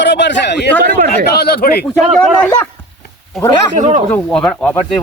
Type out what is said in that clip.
બરોબર છે, એ બરોબર છે. થોડી. પૂછ્યા જેવા નહીં લ્યા.